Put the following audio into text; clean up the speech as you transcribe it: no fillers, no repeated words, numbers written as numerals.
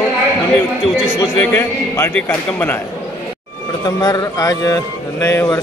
उन्होंने उतनी ऊंची सोच लेके पार्टी कार्यक्रम बनाया। प्रथम बार आज नए वर्ष।